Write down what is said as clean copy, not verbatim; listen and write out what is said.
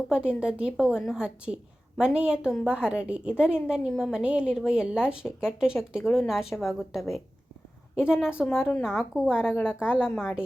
ಧೂಪದಿಂದ ದೀಪವನ್ನು ಹಚ್ಚಿ ಮನೆಯ ತುಂಬ ಹರಡಿ. ಇದರಿಂದ ನಿಮ್ಮ ಮನೆಯಲ್ಲಿರುವ ಎಲ್ಲ ಕೆಟ್ಟ ಶಕ್ತಿಗಳು ನಾಶವಾಗುತ್ತವೆ. ಇದನ್ನು ಸುಮಾರು 4 ವಾರಗಳ ಕಾಲ ಮಾಡಿ.